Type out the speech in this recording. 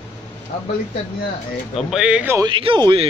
Ah, baliktad nga eh. Aba, eh, ikaw eh.